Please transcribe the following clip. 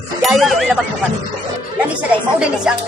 Gayo gyud nila pagbuhat. Kani siya dai, mao ni siya ang.